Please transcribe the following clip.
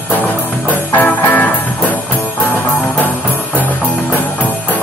(no speech)